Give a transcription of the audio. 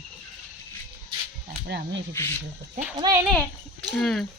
তারপরে আমি এসেছি ভিডিও করতে। এমা এনে। হুম।